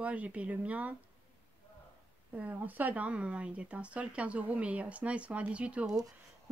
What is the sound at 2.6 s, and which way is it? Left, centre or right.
Speech, right.